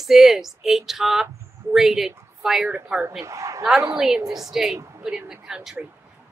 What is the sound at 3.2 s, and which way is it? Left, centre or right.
Speech, right.